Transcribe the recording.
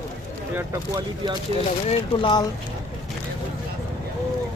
এই একটা কোয়ালিটি আছে। একটু লাল।